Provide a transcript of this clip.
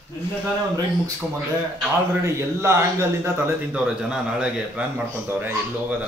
ನಿನ್ನೆ ತಾನೇ ಒಂದು ರೈಡ್ ಮುಗಿಸ್ಕೊಂಬಂದೆ. ಆಲ್ರೆಡಿ ಎಲ್ಲ ಆ್ಯಂಗಲಿಂದ ತಲೆ ತಿಂತವ್ರೆ ಜನ. ನಾಳೆಗೆ ಪ್ಲಾನ್ ಮಾಡ್ಕೊಂತವ್ರೆ ಎಲ್ಲಿ ಹೋಗೋದ.